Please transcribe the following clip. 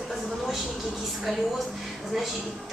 Позвоночник, якийсь сколіоз, значить, і